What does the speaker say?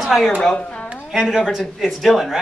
Tie your rope. Hand it over to, it's Dylan, right?